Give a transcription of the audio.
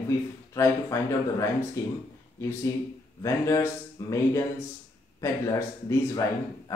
If we try to find out the rhyme scheme, you see vendors, maidens, peddlers, these rhyme.